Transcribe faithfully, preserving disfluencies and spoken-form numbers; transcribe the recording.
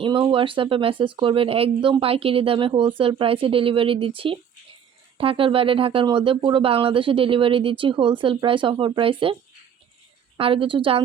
Imo হোয়াটসঅ্যাপে message করবেন। একদম পাইকারি দামে হোলসেল প্রাইসে ডেলিভারি দিচ্ছি। ঢাকার বাইরে, ঢাকার মধ্যে পুরো বাংলাদেশে ডেলিভারি দিচ্ছি wholesale price, offer প্রাইসে। আর কিছু জান।